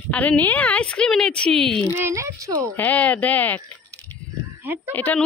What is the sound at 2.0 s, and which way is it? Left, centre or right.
Speech, right.